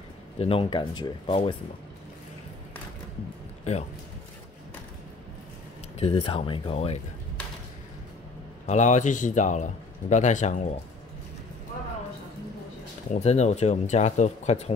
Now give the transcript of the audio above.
的那种感觉，不知道为什么。哎呦，这是草莓口味的。好啦，我要去洗澡了，你不要太想我。我要把我小心脱下来。我真的，我觉得我们家都快充。